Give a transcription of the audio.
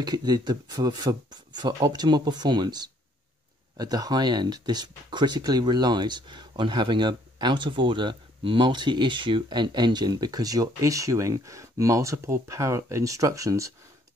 For optimal performance at the high end, this critically relies on having a out of order multi-issue engine, because you're issuing multiple instructions.